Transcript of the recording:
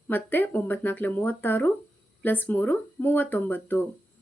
ಮತ್ತು 9 4 36 ಪ್ಲಸ್ 3 39.